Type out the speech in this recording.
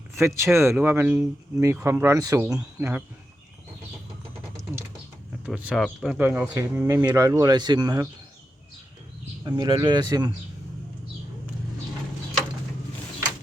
Pressure หรือว่ามันมีความร้อนสูงนะครับ ตรวจสอบเบื้องต้นโอเค ไม่มีรอยรั่วอะไรซึมครับ ไม่มีรอยรั่วอะไรซึม